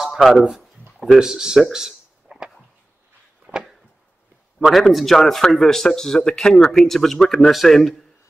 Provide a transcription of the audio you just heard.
Part of verse 6. What happens in Jonah 3 verse 6 is that the king repents of his wickedness and